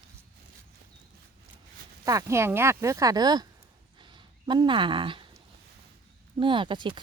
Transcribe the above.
ตากแห้งยากเด้อค่ะเด้อ มันหนา เนื้อก็สิ